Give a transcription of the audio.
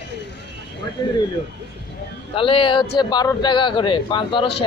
তাহলে হচ্ছে 12 টাকা করে, 5 12।